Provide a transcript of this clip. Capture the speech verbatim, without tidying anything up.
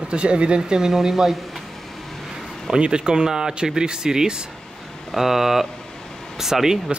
Protože evidentně minulý mají. Oni teďkom na Czech Drift Series uh, psali ve.